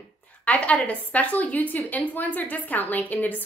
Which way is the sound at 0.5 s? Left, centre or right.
Left.